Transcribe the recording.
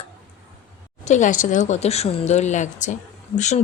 তো এই গাছটা দেখো কত সুন্দর লাগছে, ভীষণ।